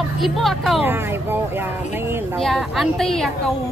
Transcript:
Ibu aku. Ya, ibu ya, ni. Ya, auntie aku.